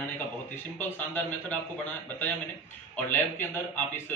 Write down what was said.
बनाने का बहुत ही सिंपल शानदार मेथड आपको बताया मैंने। और लैब के अंदर आप इस